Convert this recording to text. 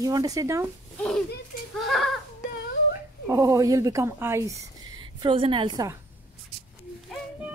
You want to sit down? No. Oh, you'll become ice. Frozen Elsa.